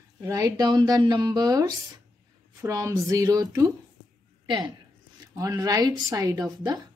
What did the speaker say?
Write down the numbers from 0 to 10 on right side of the